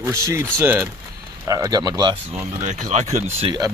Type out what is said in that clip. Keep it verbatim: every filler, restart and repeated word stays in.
Rashid said, I, I got my glasses on today because I couldn't see. I